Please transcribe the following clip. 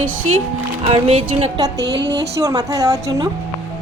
এসছি, আর মেয়ের জন্য একটা তেল নিয়ে এসেছি ওর মাথায় দেওয়ার জন্য।